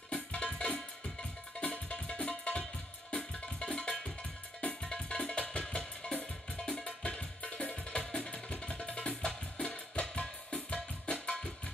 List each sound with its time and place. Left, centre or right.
0.1 s music: left